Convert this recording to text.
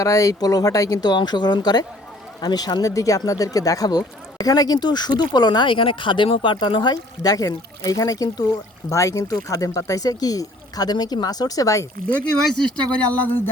তারা এই পোলো ভাটায় কিন্তু অংশগ্রহণ করে। আমি সামনের দিকে আপনাদেরকে দেখাবো। এখানে কিন্তু শুধু পোলো না, এখানে খাদেমও পাতানো হয়। দেখেন এইখানে কিন্তু ভাই কিন্তু খাদেম পাতাইছে। কি খাদেমে কি মাছ উঠছে ভাই? দেখি ভাই, চেষ্টা করি, আল্লাহ যদি।